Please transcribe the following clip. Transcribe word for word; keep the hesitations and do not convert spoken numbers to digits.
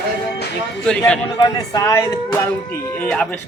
এই কুষ্টিয়ায় মনে করেন চা, এই পোড়া রুটি, এই আবেশ।